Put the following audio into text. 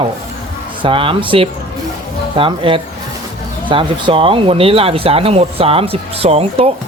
30 31 32 วันนี้ลาบอีสานทั้งหมด 32 โต๊ะ